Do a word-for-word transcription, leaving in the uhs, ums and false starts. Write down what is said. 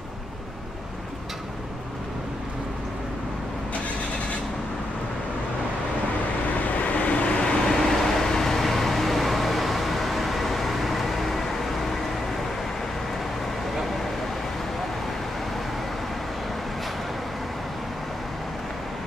(no speech)